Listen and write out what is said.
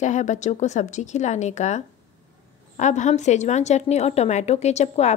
है बच्चों को सब्जी खिलाने का। अब हम शेजवान चटनी और टोमेटो केचप को।